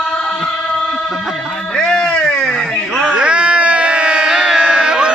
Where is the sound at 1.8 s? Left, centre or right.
Centre.